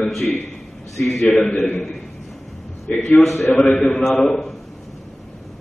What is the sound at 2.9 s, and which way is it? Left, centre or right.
Speech, left.